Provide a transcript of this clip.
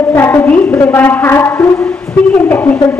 Strategies, but if I have to speak in technical